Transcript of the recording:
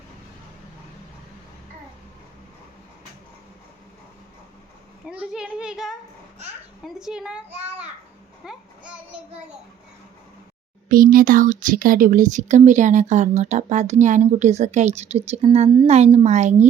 എന്ത് ചെയ്യണ ചെയ്യുക? എന്ത് ചെയ്യണ? പിന്നെ ഇതാ ഉച്ചയ്ക്ക് അടിപൊളി ചിക്കൻ ബിരിയാണിയൊക്കെ ആയിരുന്നു കേട്ടോ. അപ്പോൾ അത് ഞാനും കുട്ടീസൊക്കെ കഴിച്ചിട്ട് ഉച്ചയ്ക്ക് നന്നായി ഒന്ന് മയങ്ങി.